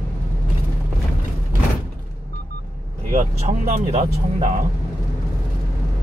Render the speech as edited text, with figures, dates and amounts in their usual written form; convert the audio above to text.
여기가 청라입니다. 청라.